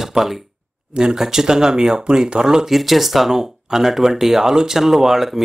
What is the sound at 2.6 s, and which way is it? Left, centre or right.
Speech, centre.